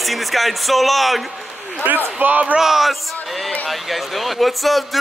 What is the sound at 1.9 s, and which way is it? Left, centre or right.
Speech, right.